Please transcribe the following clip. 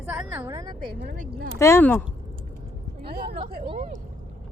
Saan na? Wala na, te. Malamig na. Tingnan mo. Ay, ang laki, oh.